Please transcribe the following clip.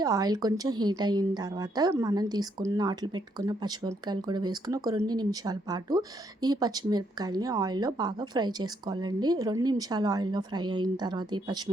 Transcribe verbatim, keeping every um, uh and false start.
Oil కొంచెం heat అయిన తర్వాత మనం తీసుకున్న నాట్లు పెట్టుకున్న పచ్చిమిరపకాయలు కూడా వేసుకుని ఒక రెండు నిమిషాల పాటు ఈ పచ్చిమిరపకాయలని ఆయిల్లో బాగా ఫ్రై చేసుకోవాలండి. రెండు నిమిషాలు ఆయిల్లో ఫ్రై అయిన తర్వాత ఈ పచ్చిమిరపకాయలు.